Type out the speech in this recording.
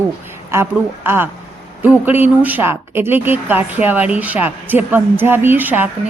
આપણું આ ઢોકળીનું શાક એટલે કે કાઠિયાવાડી શાક, જે પંજાબી શાકને.